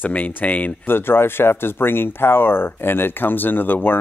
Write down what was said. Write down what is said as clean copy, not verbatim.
To maintain. The drive shaft is bringing power and it comes into the worm.